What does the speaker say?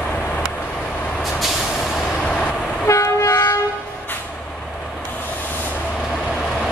(no speech)